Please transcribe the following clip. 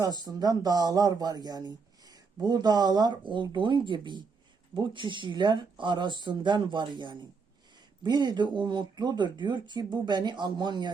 Arasından dağlar var yani. Bu dağlar olduğun gibi bu kişiler arasından var yani. Biri de umutludur, diyor ki bu beni Almanya.